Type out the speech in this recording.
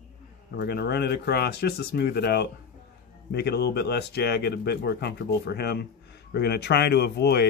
And we're going to run it across just to smooth it out, make it a little bit less jagged, a bit more comfortable for him. We're going to try to avoid